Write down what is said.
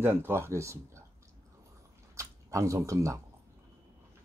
잔 더 하겠습니다. 방송 끝나고.